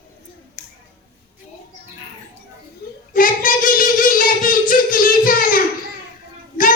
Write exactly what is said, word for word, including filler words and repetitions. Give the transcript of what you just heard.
रत्नागिरी जिल्ह्यातील चिखली झाला.